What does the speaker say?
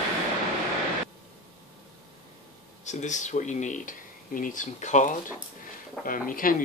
So this is what you need. You need some card. You can